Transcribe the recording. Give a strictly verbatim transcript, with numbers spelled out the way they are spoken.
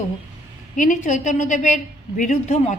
ইনি চৈতন্যদেবের বিরুদ্ধ মত।